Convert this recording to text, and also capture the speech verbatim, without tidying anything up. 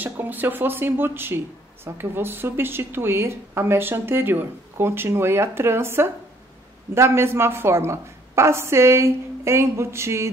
Como se eu fosse embutir, só que eu vou substituir a mecha anterior. Continuei a trança da mesma forma, passei, embuti.